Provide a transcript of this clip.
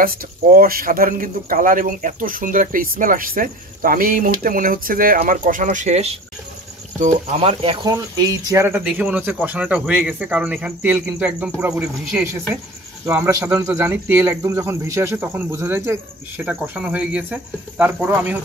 Just অসাধারণ কিন্তু colour এবং এত সুন্দর একটা স্মেল আসছে। তো আমি এই মুহূর্তে মনে হচ্ছে যে আমার কষানো শেষ। তো আমার এখন এই চেহারাটা দেখে মনে হচ্ছে কষানোটা হয়ে গেছে, কারণ এখানে তেল কিন্তু একদম পুরোপুরি ভেসে এসেছে। তো আমরা সাধারণত জানি তেল একদম যখন ভেসে আসে তখন বোঝা যায় যে সেটা কষানো হয়ে গিয়েছে। তারপরও আমি